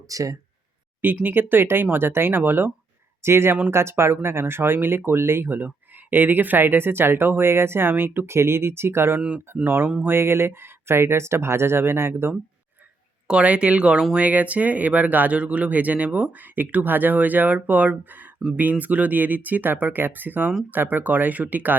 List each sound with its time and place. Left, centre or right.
0.1 s speech: right
1.0 s speech: right
10.1 s speech: right
13.2 s speech: centre